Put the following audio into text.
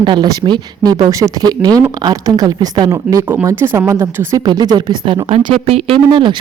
ఉండాలి లక్ష్మి, నీ భవిష్యత్తుకి నేను అర్థం కల్పిస్తాను, నీకు మంచి సంబంధం చూసి పెళ్లి జరిపిస్తాను అని చెప్పి ఏమైనా లక్ష్మి.